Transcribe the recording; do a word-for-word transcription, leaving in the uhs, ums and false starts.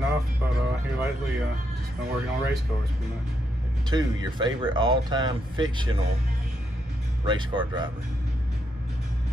Off, but uh, here lately, uh, just been working on race cars pretty much. Two, your favorite all-time fictional race car driver.